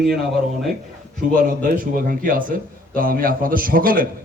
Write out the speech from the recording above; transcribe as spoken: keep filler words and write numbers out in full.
আবার অনেক শুভানুধ্যায়ী শুভাকাঙ্ক্ষী আছে। তো আমি আপনাদের সকলের।